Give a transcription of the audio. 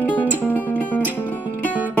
(no speech)